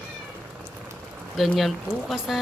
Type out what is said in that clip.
Ganyan po kasarap.